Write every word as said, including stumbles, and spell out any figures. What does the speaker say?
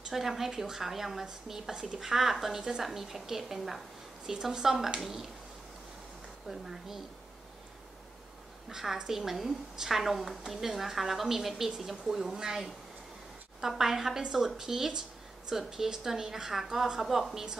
ช่วยทำให้ผิวขาวอย่างมีประสิทธิภาพ ตัวนี้ก็จะมีแพ็กเกจเป็นแบบสีส้มๆแบบนี้ เปิดมานี่ นะคะ สีเหมือนชานมนิดนึงนะคะ แล้วก็มีเม็ด bead สีชมพูอยู่ข้างใน ต่อไปนะคะเป็นสูตรพีช สูตรพีชตัวนี้นะคะ ก็เขาบอกมีส่วน